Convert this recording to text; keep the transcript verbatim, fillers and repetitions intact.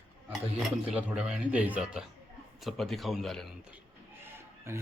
आता हे पण तिला थोड्या वेळाने द्यायचं आता चपाती खाऊन झाल्यानंतर. आणि.